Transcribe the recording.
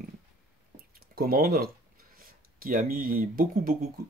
commande qui a mis beaucoup, beaucoup,